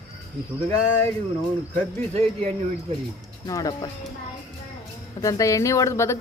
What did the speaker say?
ಈ ಸುಡುಗಾಡಿ ನಾವು ಕಬ್ಬಿ ಸಹಿತ ಎಣ್ಣೆ ಹೊಡಿತಾರೆ ಈಗ. ನೋಡಪ್ಪ, ಮತ್ತಂತ ಎಣ್ಣೆ ಹೊಡೆದು ಬದುಕ್.